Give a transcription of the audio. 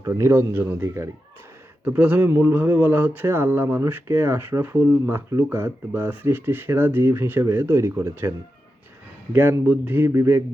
নিরঞ্জন অধিকারী। তো প্রথমে মূলভাবে বলা হচ্ছে আল্লাহ মানুষকে আশরাফুল মাখলুকাত বা সৃষ্টির সেরা জীব হিসেবে তৈরি করেছেন। জ্ঞান, বুদ্ধি, বিবেক।